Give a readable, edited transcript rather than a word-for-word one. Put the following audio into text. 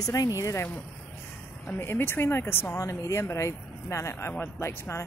That I needed. I'm in between like a small and a medium, but I would like to manifest.